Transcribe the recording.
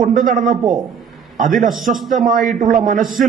കൊണ്ടു നടന്നപ്പോ അതിലസ്വസ്ഥമായിട്ടുള്ള മനസ്സിൽ.